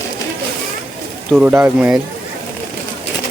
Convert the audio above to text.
तूर डाळ मिळेल.